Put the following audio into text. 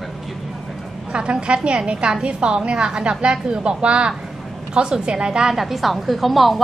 ค่ะทางแคทเนี่ยในการที่ฟ้องเนี่ยค่ะอันดับแรกคือบอกว่า เขาสูญเสียรายได้อันดับที่2คือเขามอง